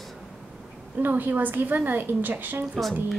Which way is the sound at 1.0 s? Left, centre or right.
Right.